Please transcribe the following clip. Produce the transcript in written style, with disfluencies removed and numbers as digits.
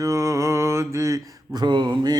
যদি ভ্রমি।